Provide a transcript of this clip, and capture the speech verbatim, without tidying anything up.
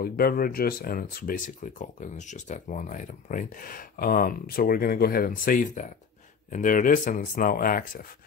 Beverages, and it's basically Coke, and it's just that one item, right? Um, so we're gonna go ahead and save that. And there it is, and it's now active.